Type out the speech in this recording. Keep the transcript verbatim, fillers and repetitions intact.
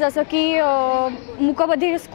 जसं की मूकबधीर.